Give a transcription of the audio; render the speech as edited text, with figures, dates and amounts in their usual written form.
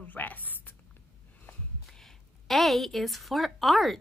Rest. A is for art.